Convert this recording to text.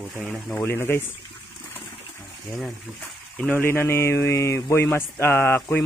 Putang ina, nahuli na guys. Yan yan. Inuli na ni Boy Kuy.